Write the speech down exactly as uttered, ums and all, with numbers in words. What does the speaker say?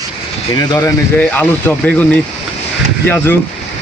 এনে ধরেন এই যে আলুর চপ, বেগুনি, পেঁয়াজু।